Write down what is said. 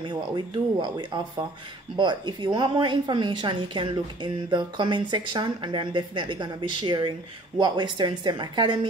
What we do, what we offer. But if you want more information, you can look in the comment section, and I'm definitely going to be sharing what Western STEM Academy.